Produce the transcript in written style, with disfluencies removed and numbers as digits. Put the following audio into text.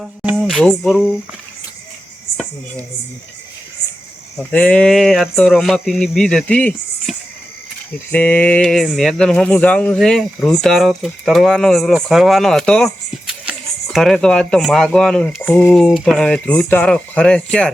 જોવું પડું. હવે આ તો રોમાપીરની બીજ હતી એટલે મેદાન હોમું જવું છે. ધ્રુવ તારો તો તરવાનો, પેલો ખરવાનો હતો ખરે તો આજ તો માગવાનું ખૂબ, પણ હવે ધ્રુવ તારો ખરે ચાર.